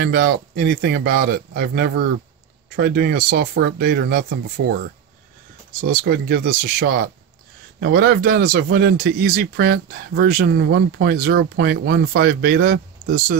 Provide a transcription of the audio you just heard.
Out anything about it. I've never tried doing a software update or nothing before. So let's go ahead and give this a shot. Now what I've done is I've went into EasyPrint version 1.0.15 beta. This